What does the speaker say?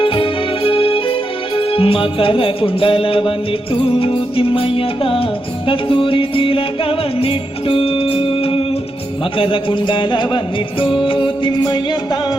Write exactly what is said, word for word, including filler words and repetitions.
ಮಕರ ಕುಂಡಲವನ್ನಿಟ್ಟು ತಿಮ್ಮಯ್ಯತ ಕಸ್ತೂರಿ ತಿಲಕವನ್ನಿಟ್ಟು, ಮಕರ ಕುಂಡಲವನ್ನಿಟ್ಟು ತಿಮ್ಮಯ್ಯತ.